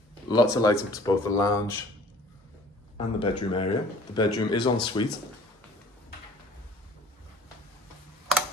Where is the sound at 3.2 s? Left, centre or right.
Centre.